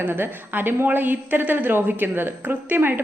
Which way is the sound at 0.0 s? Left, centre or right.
Right.